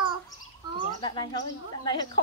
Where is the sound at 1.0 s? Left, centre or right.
Centre.